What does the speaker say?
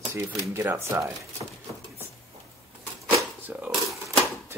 See if we can get outside. So.